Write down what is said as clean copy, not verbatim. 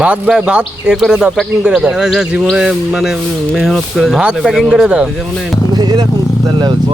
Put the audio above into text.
ভাত ভাই, ভাত এ করে দাও, প্যাকিং করে দাও। এরা যা জীবনে মানে মেহনত করে ভাত প্যাকিং করে দাও। মানে এরকম তাহলে।